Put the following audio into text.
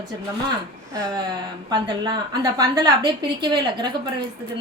வச்சுருந்தோமா பந்தல்லாம். அந்த பந்தலை அப்படியே பிரிக்கவே இல்லை. கிரகப்பிரவேசத்துக்கு.